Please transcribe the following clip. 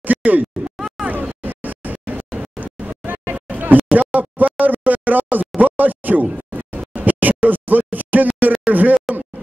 Який? Я перший раз бачив, що злочинний режим.